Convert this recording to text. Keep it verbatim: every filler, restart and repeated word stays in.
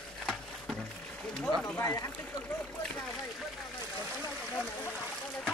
Nước tí này.